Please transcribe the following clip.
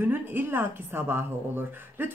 Günün illaki sabahı olur. Lütfen.